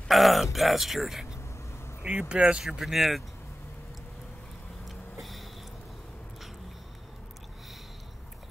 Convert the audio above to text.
Ah, bastard. You bastard banana.